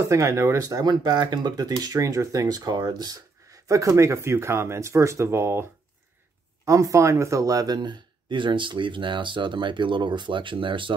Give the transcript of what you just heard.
The thing I noticed, I went back and looked at these Stranger Things cards. If I could make a few comments. First of all, I'm fine with 11. These are in sleeves now, so there might be a little reflection there. So.